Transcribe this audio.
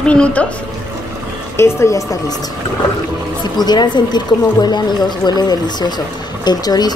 Minutos, esto ya está listo. Si pudieran sentir cómo huele, amigos, huele delicioso. El chorizo.